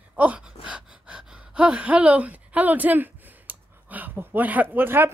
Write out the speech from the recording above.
Oh, hello, Tim. What happened?